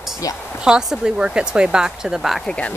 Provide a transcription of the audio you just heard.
Yeah. Possibly work its way back to the back again.